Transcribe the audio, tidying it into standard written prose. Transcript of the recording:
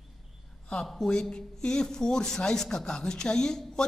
आपको एक A4 size का कागज़ चाहिए और।